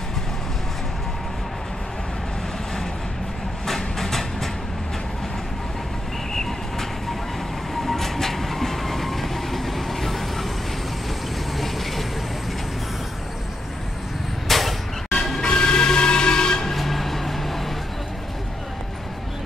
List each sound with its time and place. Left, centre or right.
3.6 s train: centre
6.3 s train: centre
11.5 s a sound: centre
14.5 s a sound: centre
15.3 s music: centre
16.7 s train: centre